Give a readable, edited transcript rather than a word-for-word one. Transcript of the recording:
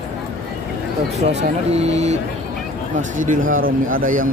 Suasana di Masjidil Haram nih, ada yang